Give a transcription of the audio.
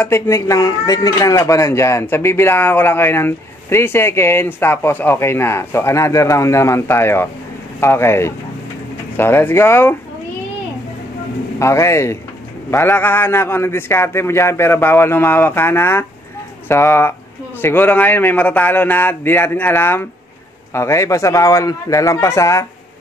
Technique ng labanan dyan. So, bibilangan ko lang kayo ng 3 seconds, tapos okay na. So, another round naman tayo. Okay. So, let's go. Okay. Bahala ka, Hana, kung anong diskarte mo dyan, pero bawal humawak, Hana. So, siguro ngayon may matatalo na, di natin alam. Okay, basta bawal lalampas ha.